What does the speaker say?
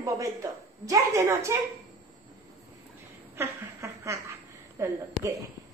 Momento, ¿ya es de noche? Lo logré.